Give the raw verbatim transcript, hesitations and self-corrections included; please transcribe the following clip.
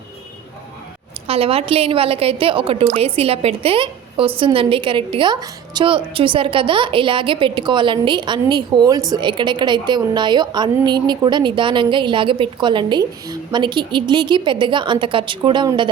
అలవాటు లేని వాళ్ళకైతే ఒక టూ డేస్ ఇలా పెడితే వస్తుందండి కరెక్ట్గా. సో చూసారు కదా, ఇలాగే పెట్టుకోవాలండి. అన్ని హోల్స్ ఎక్కడెక్కడైతే ఉన్నాయో అన్నింటినీ కూడా నిదానంగా ఇలాగే పెట్టుకోవాలండి. మనకి ఇడ్లీకి పెద్దగా అంత ఖర్చు కూడా ఉండదు.